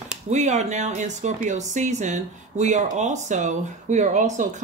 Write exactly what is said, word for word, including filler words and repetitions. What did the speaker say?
We are now in Scorpio season. We are also, we are also